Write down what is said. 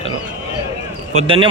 పొద్దున్నే.